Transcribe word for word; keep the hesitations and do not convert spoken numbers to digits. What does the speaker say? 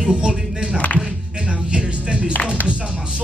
You holding in I pray, and I'm here standing strong 'cause I'm my soul.